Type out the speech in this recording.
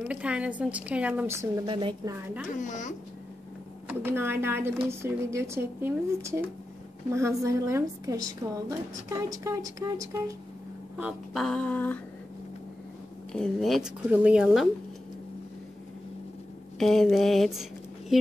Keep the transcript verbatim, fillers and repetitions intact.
Bir tanesini çıkaralım şimdi bebeklerden. Tamam. Bugün arda arda bir sürü video çektiğimiz için manzaralarımız karışık oldu. Çıkar çıkar çıkar çıkar. Hoppa. Evet, kurulayalım. Evet.